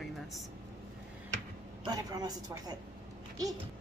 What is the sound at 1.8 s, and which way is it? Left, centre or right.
Speech, centre.